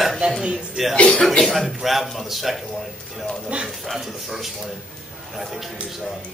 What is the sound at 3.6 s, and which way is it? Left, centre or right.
Speech, centre.